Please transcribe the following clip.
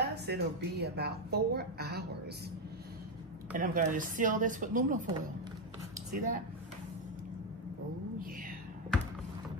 It'll be about 4 hours. And I'm gonna just seal this with aluminum foil. See that? Oh yeah.